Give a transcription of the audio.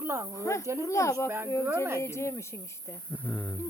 Lan Burla bak ben görmedim. övceleyeceğimişsin işte. Hı.